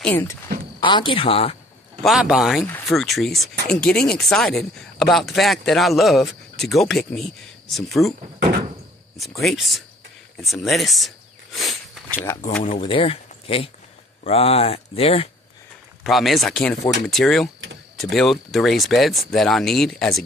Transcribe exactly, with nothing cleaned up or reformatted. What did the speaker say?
And I get high by buying fruit trees and getting excited about the fact that I love to go pick me some fruit and some grapes and some lettuce, which I got growing over there, okay, right there. Problem is, I can't afford the material to build the raised beds that I need as a